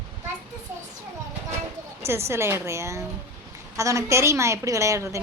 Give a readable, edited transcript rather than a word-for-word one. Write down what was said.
Chess விளையாடுறியா? அது உனக்கு தெரியுமா எப்படி விளையாடுறது?